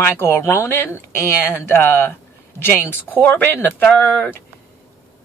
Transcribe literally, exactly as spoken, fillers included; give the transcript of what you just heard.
Michael Aronin and uh, James Corbin the third.